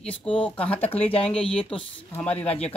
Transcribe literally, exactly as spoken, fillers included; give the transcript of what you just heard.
इसको कहाँ तक ले जाएंगे ये तो हमारी राज्य।